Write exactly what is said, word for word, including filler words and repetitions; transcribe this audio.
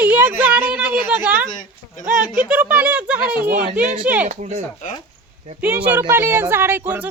एक झाड आहे ना हे बघा, अं, किती रुपयाला एक झाड आहे ही? तीनशे तीनशे रुपयाला एक झाड आहे. कोणचं?